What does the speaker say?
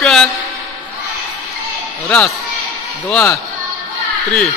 Раз, два, три.